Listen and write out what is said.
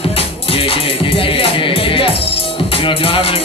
Yeah. Yo, if y'all having a